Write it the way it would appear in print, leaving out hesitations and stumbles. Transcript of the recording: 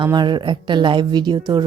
আমার একটা live video তো।